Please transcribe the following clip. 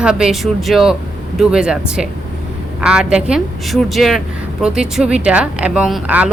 ভাবে সূর্য ডুবে যাচ্ছে। আর দেখেন সূর্যের প্রতিচ্ছবিটা এবং আলো।